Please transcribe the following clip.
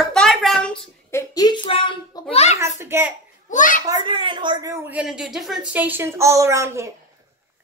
5 rounds. In each round, we're gonna have to get harder and harder. We're gonna do different stations all around here.